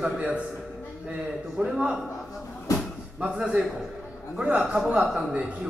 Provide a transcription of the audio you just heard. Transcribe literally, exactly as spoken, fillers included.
使ったやつ。えーとこれは松田聖子。これはカポがあったんで木を。